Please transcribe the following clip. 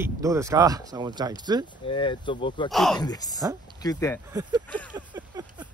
どうですか、坂本ちゃん、いくつ？僕は9点です。9点。